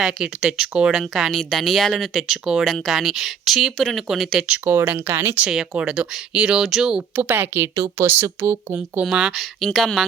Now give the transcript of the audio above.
Packet తెచ్చుకోవడం కానీ, ధనియాలను తెచ్చుకోవడం కానీ, చీపురును కొని తెచ్చుకోవడం కానీ చేయకూడదు. ఈరోజు ఉప్పు ప్యాకెటు, పసుపు, కుంకుమ, ఇంకా.